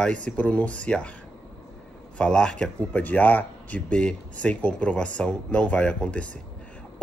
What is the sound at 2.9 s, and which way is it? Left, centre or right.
Speech, left.